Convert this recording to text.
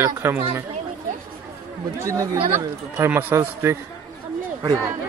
रखा है मुंह में। बच्चे ने गिर लिया मेरे को। भाई मसल्स देख। अरे बाप।